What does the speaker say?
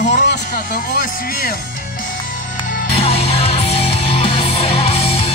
Горошка, то ось він.